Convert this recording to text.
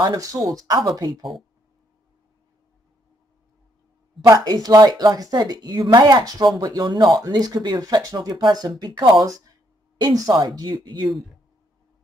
Nine of Swords, other people. But it's like I said, you may act strong, but you're not. And this could be a reflection of your person, because inside you